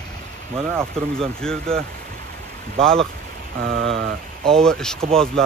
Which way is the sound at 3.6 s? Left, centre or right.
Right.